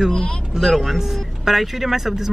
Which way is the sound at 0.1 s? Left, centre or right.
Left.